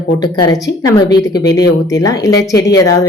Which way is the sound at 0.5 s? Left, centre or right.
Centre.